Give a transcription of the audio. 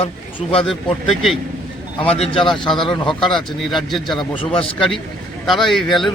সুবাদের পর থেকেই আমাদের যারা সাধারণ হকার আছেন, এই রাজ্যের যারা বসবাসকারী, তারা এই রেলের।